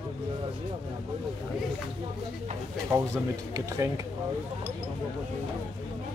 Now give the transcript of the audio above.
Pause mit Getränk.